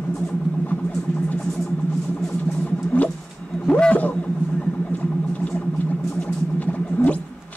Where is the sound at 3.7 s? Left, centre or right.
Centre.